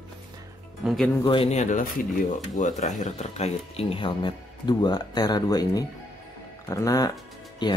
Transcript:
Mungkin gue ini adalah video gue terakhir terkait Ing Helmet 2 Terra 2 ini, karena ya.